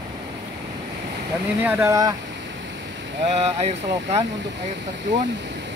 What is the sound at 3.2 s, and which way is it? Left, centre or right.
Speech, right.